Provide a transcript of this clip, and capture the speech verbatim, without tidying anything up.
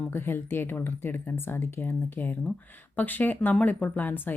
നമുക്ക് ഹെൽത്തി ആയിട്ട് വളർത്തിയെടുക്കാൻ സാധിക്കുക എന്നൊക്കെയായിരുന്നു. പക്ഷേ നമ്മളിപ്പോൾ പ്ലാന്റ്സ്.